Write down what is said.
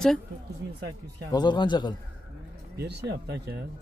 9800 kam. Bozor qancha qildi? Berishyapti aka.